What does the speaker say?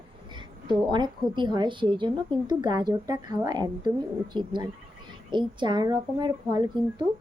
তো অনেক ক্ষতি হয়, সেই জন্য কিন্তু গাজরটা খাওয়া একদমই উচিত নয়। এই চার রকমের ফল কিন্তু।